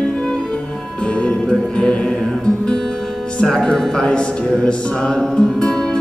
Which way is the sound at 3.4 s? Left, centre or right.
Centre.